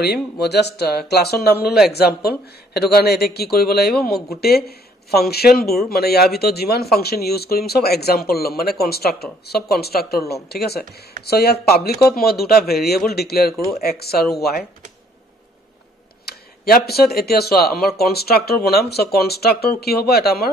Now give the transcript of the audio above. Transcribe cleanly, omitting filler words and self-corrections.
কৰিম। মই জাষ্ট ক্লাছৰ নাম ল'লোঁ এক্সাম্পল। সেইটো কাৰণে এতিয়া কি কৰিব লাগিব? মই গোটেই ফাংচনবোৰ, মানে ইয়াৰ ভিতৰত যিমান ফাংচন ইউজ কৰিম, চব এক্সাম্পল ল'ম, মানে কনষ্ট্ৰাক্টৰ, চব কনষ্ট্ৰাক্টৰ ল'ম, ঠিক আছে? চ' ইয়াত পাব্লিকত মই দুটা ভেৰিয়েবল ডিক্লেয়াৰ কৰোঁ, এক্স আৰু ৱাই। ইয়াৰ পিছত এতিয়া চোৱা, আমাৰ কনষ্ট্ৰাক্টৰ বনাম। চ' কনষ্ট্ৰাক্টৰ কি হ'ব? এটা আমাৰ।